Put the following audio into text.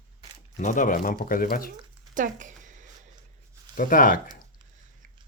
No dobra, mam pokazywać? Tak. To tak.